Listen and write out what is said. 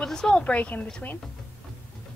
With a small break in between.